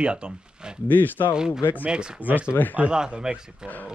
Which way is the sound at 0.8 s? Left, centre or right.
Left.